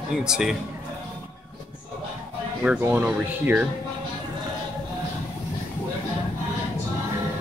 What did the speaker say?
You can see we're going over here.